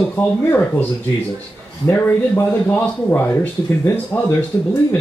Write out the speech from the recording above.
So-called miracles of Jesus, narrated by the gospel writers to convince others to believe in.